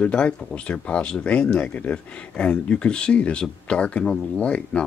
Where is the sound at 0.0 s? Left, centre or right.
Centre.